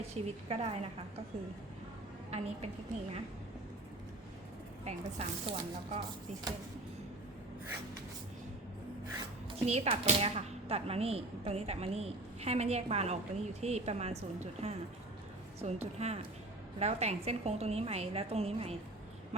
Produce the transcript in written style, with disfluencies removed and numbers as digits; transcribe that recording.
ชีวิตก็ได้นะคะ ก็คือ อันนี้เป็นเทคนิคนะ แบ่งเป็น3ส่วนแล้วก็ตีเส้น ทีนี้ตัดตรงนี้ค่ะ ตัดมานี่ ตรงนี้ตัดมานี่ ให้มันแยกบานออกตรงนี้อยู่ที่ประมาณ 0.5 0.5 แล้วแต่งเส้นโค้งตรงนี้ใหม่ แล้วตรงนี้ใหม่